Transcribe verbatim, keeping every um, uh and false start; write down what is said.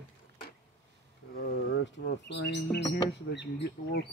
Put our rest of our frames in here so they can get to work.